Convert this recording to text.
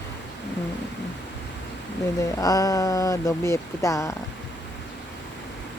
네네. 아, 너무 예쁘다.